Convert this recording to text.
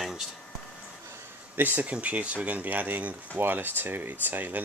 Changed. This is a computer we're going to be adding wireless to. It's a